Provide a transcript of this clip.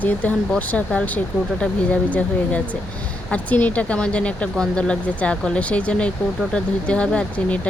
যেহেতু এখন বর্ষাকাল, সেই কৌটোটা ভেজা ভেজা হয়ে গেছে। আর চিনিটা কেমন যেন একটা গন্ধ লাগছে চা করলে, সেই জন্য এই কৌটোটা ধুইতে হবে আর চিনিটা।